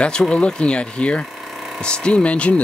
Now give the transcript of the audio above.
That's what we're looking at here. A steam engine.